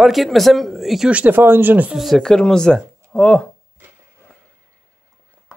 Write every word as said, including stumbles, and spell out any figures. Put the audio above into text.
Fark etmesem iki üç defa oynayacaksın üst üste. Kırmızı. Oh.